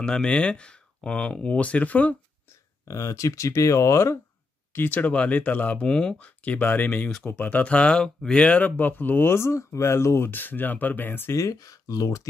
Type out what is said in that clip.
में वो सिर्फ चिपचिपे और कीचड़ वाले तालाबों के बारे में ही उसको पता था। वेयर बफलोज वैलोड, जहाँ पर भैंसें लोटती।